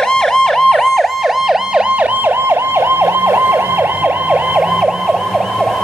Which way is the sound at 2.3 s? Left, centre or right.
Right.